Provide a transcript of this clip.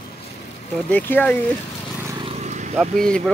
तो देखिए अभी।